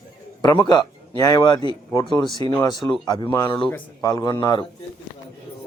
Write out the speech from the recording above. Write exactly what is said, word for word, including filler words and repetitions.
ప్రముఖ న్యాయవాది పోట్లూరు శ్రీనివాసులు అభిమానులు పాల్గొన్నారు.